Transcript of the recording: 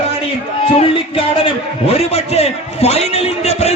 റാണിയും ചുള്ളിക്കാടനും ഒരുപക്ഷെ ഫൈനലിന്റെ.